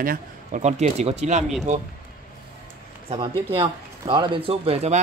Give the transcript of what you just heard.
Nhá. Còn con kia chỉ có 95.000 thôi. Sản phẩm tiếp theo đó là bên shop về cho bác.